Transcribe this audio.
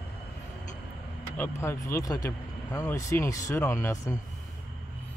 Up pipes look like they're, I don't really see any soot on nothing.